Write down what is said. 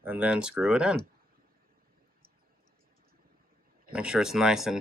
And then screw it in. Make sure it's nice and